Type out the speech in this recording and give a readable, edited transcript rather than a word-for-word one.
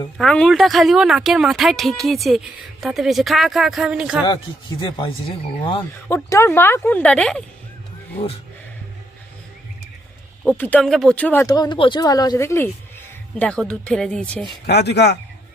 আঙুলটা খালি ও নাকের মাথায় ঠেকিয়েছে, তাতে পেয়েছে। খা খা খা মিনি খা। কি খিদে পাইছি রে ভগবান। ও তোর মা কোনটা রে? ওর। ও প্রীতমকে প্রচুর ভালো, তোকে কিন্তু প্রচুর ভালোবাসে, দেখলি? দেখো দুধ ফেলে দিয়েছে। খা তুই খা।